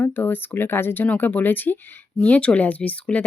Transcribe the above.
তো স্কুলের কাজের জন্য ওকে বলেছি নিয়ে চলে আসবি স্কুলে।